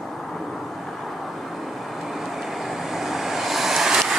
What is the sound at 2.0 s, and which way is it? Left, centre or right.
Vehicle, centre.